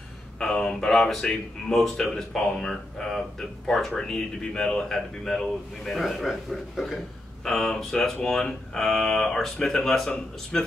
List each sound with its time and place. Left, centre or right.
0.4 s a sound: centre
1.2 s speech: centre
1.8 s a man's voice: centre
7.4 s speech: centre